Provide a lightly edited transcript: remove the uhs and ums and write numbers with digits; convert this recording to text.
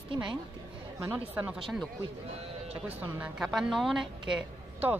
Investimenti, ma non li stanno facendo qui. Cioè questo è un capannone che